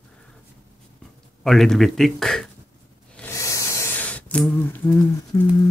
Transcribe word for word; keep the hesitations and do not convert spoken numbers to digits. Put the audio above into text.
A little bit thick. Mm-hmm.